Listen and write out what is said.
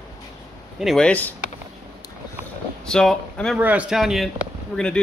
Anyways, so I remember I was telling you we're gonna do